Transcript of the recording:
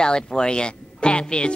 Spell it for you. F is